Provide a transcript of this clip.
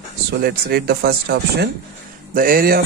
So let's read the first option. The area of